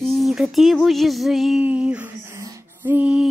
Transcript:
Ты будешь жив.